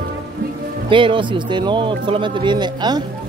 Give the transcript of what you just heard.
Pero si usted no solamente viene a